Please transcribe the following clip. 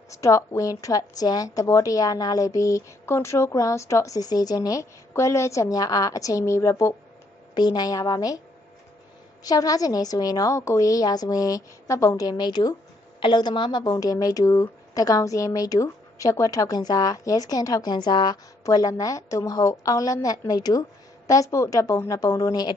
Stock ဝင်ထွက်ကျန်သဘောတရားနားလည်ပြီး control ground stock စစ်ဆေးခြင်းနှင့်ကွဲလွဲချက်များအားအချိန်မီ report ပေးနိုင်ရပါမယ်။လျှောက်ထားချင်တယ်ဆိုရင်တော့ကိုရေးရာဇဝင်မှတ်ပုံတင်မိတ္တူအလုပ်သမားမှတ်ပုံတင်မိတ္တူသန်းခေါင်စာရင်းမိတ္တူရပ်ကွက်ထောက်ခံစာရဲစခန်းထောက်ခံစာဘွဲ့လက်မှတ်သို့မဟုတ်အောင်လက်မှတ်မိတ္တူ passport ဓာတ်ပုံနှစ်ပုံတို့နှင့်။